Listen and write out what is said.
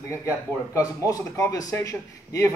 get bored because most of the conversation, even.